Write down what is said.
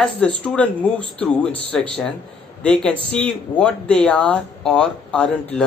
As the student moves through instruction, they can see what they are or aren't learning.